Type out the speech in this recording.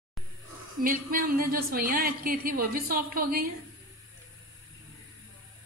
Milk में हमने जो सेवइयाँ ऐड की थी वो भी सॉफ्ट हो गई हैं।